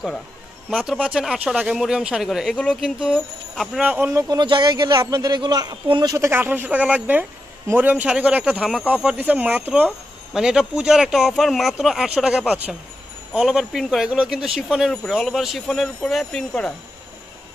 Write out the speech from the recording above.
করা, মাত্র পাচ্ছেন 800 টাকায় মরিয়ম শাড়ি করে। এগুলো কিন্তু আপনারা অন্য কোনো জায়গায় গেলে আপনাদের এগুলো 1500 থেকে 1800 টাকা লাগবে। মরিয়ম শাড়ি করে একটা ধামাকা অফার দিছে মাত্র, মানে এটা পূজার একটা অফার, মাত্র 800 টাকা পাচ্ছেন। All over print করা, এগুলো কিন্তু শিফনের উপরে, অল ওভার শিফনের উপরে প্রিন্ট করা।